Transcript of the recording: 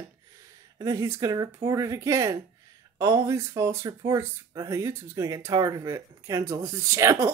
And then he's going to report it again. All these false reports, YouTube's going to get tired of it. Cancel his channel.